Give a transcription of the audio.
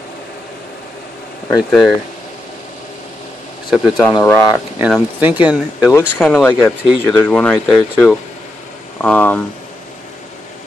Right there. Except it's on the rock. And I'm thinking it looks kind of like Aiptasia. There's one right there too.